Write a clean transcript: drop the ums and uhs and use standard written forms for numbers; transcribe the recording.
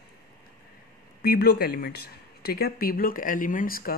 P block elements, ठीक है, P block elements का।